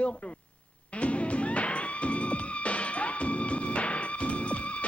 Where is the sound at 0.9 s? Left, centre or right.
Left.